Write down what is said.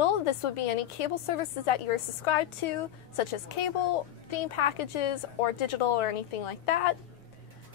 This would be any cable services that you're subscribed to, such as cable, theme packages, or digital or anything like that.